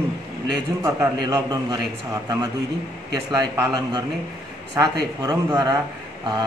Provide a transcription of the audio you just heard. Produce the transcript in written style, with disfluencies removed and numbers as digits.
ले जुन प्रकारले लकडाउन गरेको छ हप्तामा 2 दिन, त्यसलाई पालन गर्ने, साथै फोरमद्वारा।